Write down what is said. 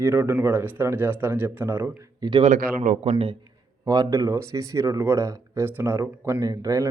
ఈ రోడ్డును కూడా విస్తరణ చేస్తారని చెప్తున్నారు. ఇటీవల కాలంలో కొన్ని వార్డుల్లో సీసీ రోడ్లు కూడా వేస్తున్నారు. కొన్ని డ్రైన్ల.